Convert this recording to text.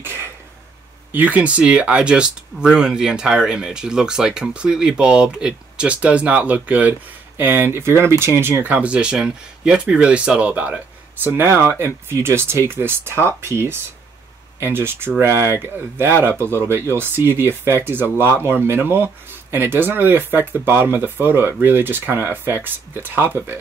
You can see I just ruined the entire image. It looks like completely bulbed. It just does not look good. And if you're going to be changing your composition, you have to be really subtle about it. So now if you just take this top piece and just drag that up a little bit, you'll see the effect is a lot more minimal, and it doesn't really affect the bottom of the photo. It really just kind of affects the top of it.